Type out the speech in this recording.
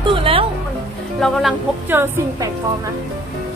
ตื่นแล้ว เรากำลังพบเจอสิ่งแปลกปลอมนะ